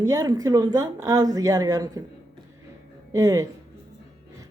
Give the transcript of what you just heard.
Yarım kilomdan azdı, yarım kilo. Evet.